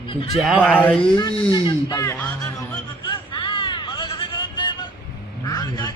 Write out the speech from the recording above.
तुझ्या आई. बाया.